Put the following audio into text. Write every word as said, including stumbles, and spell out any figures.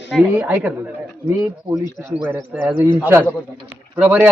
मी ऐका ना, मी police station वैरागचा as a in-charge प्रभारी.